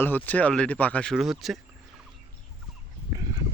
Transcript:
হচ্ছে, অলরেডি পাকা শুরু হচ্ছে।